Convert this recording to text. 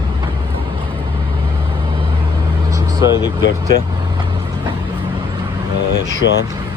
Çıksaydık 4'te. Şu an.